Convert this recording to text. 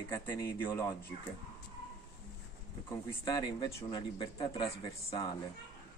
Catene ideologiche, per conquistare invece una libertà trasversale.